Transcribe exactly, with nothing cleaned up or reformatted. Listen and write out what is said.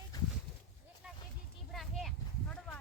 એટલા કેજી ચીબડા હે.